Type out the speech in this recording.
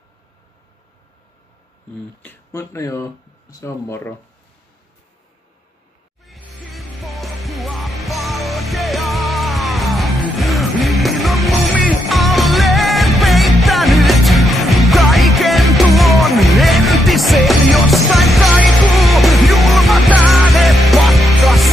Mut no joo, se on moro. Polkua valkeaa, niin on lumi alleen peittänyt kaiken tuon entisen, jostain kaikuu julmat äänet pakkas.